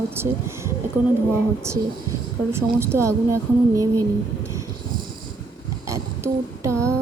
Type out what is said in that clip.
হচ্ছে, এখনও ধোঁয়া হচ্ছে, কারণ সমস্ত আগুন এখনও নেভেনি। এতটা।